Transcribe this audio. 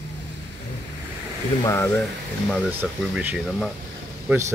Il mare sta qui vicino, ma questo